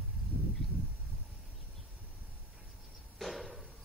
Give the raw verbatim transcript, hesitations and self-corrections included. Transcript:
(no speech)